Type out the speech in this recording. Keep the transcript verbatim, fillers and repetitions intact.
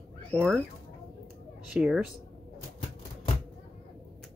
or shears.